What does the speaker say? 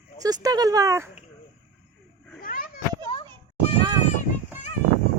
ಸುಸ್ತಾಗಲ್ವಾ?